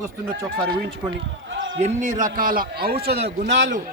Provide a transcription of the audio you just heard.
వస్తుండొచ్చు ఒకసారి ఊహించుకోండి. ఎన్ని రకాల ఔషధ గుణాలు.